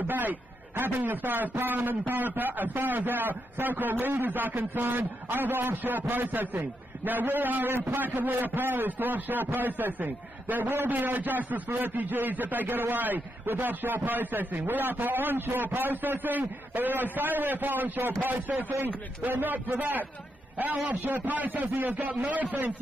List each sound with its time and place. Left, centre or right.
0.0 s a man's voice: right